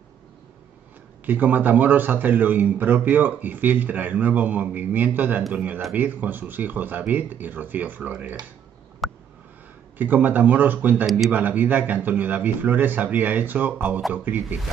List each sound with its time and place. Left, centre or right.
1.2 s a man's voice: right
9.0 s a sound: centre
9.9 s a man's voice: right